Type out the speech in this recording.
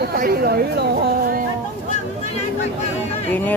Ini.